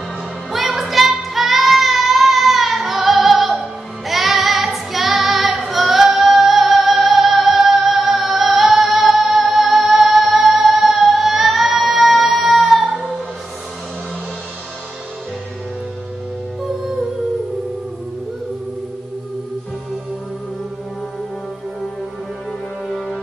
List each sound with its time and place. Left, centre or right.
0.5 s child singing: centre
22.8 s french horn: centre